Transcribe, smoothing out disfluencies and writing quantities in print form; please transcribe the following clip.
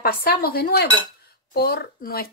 Pasamos de nuevo por nuestra